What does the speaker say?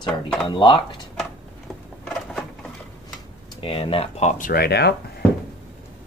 It's already unlocked. And that pops right out.